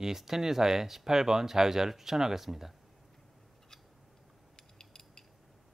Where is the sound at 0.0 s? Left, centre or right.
Centre.